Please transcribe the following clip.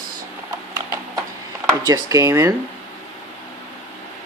It just came in.